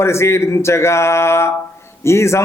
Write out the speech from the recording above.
పరిశీలించగా ఈ